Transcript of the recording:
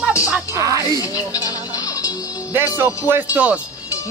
¡Ay! De esos puestos.